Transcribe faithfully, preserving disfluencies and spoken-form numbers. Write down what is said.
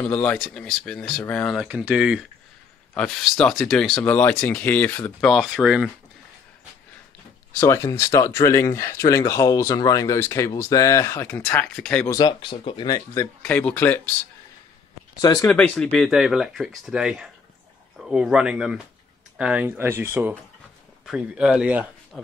Some of the lighting, let me spin this around. I can do, I've started doing some of the lighting here for the bathroom, so I can start drilling, drilling the holes and running those cables there. I can tack the cables up because I've got the, the cable clips. So it's gonna basically be a day of electrics today, or running them. And as you saw pre earlier, I've